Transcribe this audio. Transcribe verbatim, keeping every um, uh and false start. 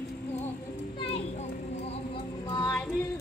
For the state of blah blah.